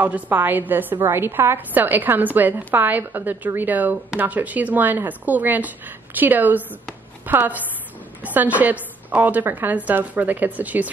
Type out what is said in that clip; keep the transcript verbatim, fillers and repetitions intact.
I'll just buy this variety pack. So it comes with five of the Dorito nacho cheese one, it has Cool Ranch, Cheetos, Puffs, Sun Chips, all different kind of stuff for the kids to choose.